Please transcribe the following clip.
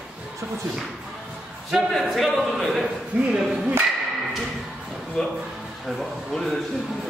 셔츠치. 시합 때 제가 던져줘야 돼? 등에 내가 보고 있어. 누가? 잘 봐. 원래 내가 신품.